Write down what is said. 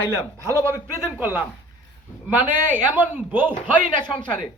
খাইলাম, ভালোভাবে প্রেজেন্ট করলাম, মানে এমন বউ হয় না সংসারে।